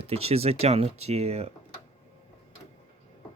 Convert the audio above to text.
Чи затягнуті.